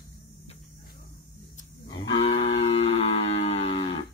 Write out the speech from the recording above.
(no speech)